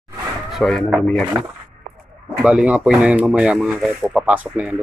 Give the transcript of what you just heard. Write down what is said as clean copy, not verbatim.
So ayan na, lumiyab na. Bali yung apoy na yan mamaya mga kaya po, papasok na yan.